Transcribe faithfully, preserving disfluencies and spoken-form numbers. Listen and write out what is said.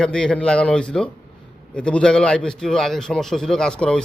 এখান থেকে এখানে লাগানো হয়েছিল। এতে বোঝা গেল আইপিএসটির আগে সমস্যা ছিল, কাজ করা হয়েছে।